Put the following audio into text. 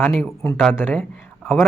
ಹಾನಿ ಉಂಟಾದರೆ ಅವರ.